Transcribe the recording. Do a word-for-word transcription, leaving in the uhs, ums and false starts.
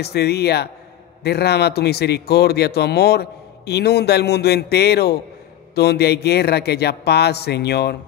Este día, derrama tu misericordia, tu amor, inunda el mundo entero. Donde hay guerra, que haya paz, Señor.